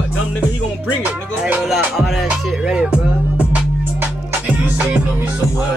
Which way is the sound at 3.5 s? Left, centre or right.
Right.